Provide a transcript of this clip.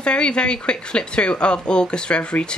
Very, very quick flip through of August Reverie.